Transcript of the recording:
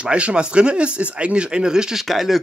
Ich weiß schon, was drin ist. Ist eigentlich eine richtig geile